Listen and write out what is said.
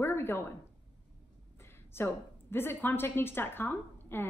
Where are we going? So visit quantumtechniques.com and